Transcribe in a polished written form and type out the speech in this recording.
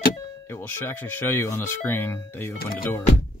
it will actually show you on the screen that you opened the door.